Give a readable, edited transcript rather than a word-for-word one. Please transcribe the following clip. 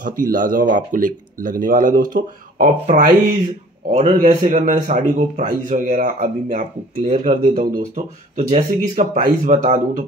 बहुत ही लाजवाब आपको लगने वाला है दोस्तों। और प्राइस, ऑर्डर कैसे करना है साड़ी को, प्राइस वगैरह अभी मैं आपको क्लियर कर देता हूँ दोस्तों। तो जैसे कि इसका प्राइस बता दूं तो।